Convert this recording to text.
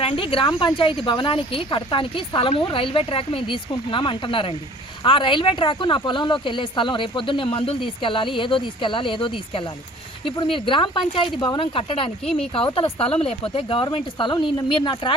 అండి, గ్రామ పంచాయతీ భవనానికి కడతానికి స్థలము రైల్వే ట్రాక్ మేము తీసుకుంటున్నాం అంటున్నారండి. ఆ రైల్వే ట్రాక్ నా పొలంలోకి వెళ్ళే స్థలం. రేపొద్దున్న నేను మందులు తీసుకెళ్ళాలి, ఏదో తీసుకెళ్ళాలి, ఏదో తీసుకెళ్ళాలి. ఇప్పుడు మీరు గ్రామ పంచాయతీ భవనం కట్టడానికి మీకు అవతల స్థలం లేకపోతే గవర్నమెంట్ స్థలం మీరు నా ట్రాక్.